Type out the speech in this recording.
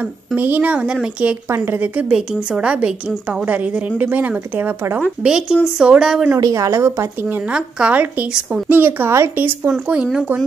மெயினாக வந்து நம்ம கேக் பண்ணுறதுக்கு baking soda, baking powder இது ரெண்டுமே நமக்கு தேவைப்படும். பேக்கிங் சோடாவினுடைய அளவு பார்த்தீங்கன்னா 1/4 டீஸ்பூன். நீங்கள் 1/4 டீஸ்பூனுக்கும் இன்னும் கொஞ்சம்